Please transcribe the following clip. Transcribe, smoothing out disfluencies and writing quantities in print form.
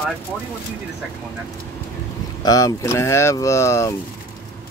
540. What's gonna be the second one then? Can I have